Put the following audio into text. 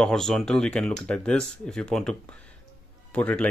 Horizontal, you can look like this. If you want to put it like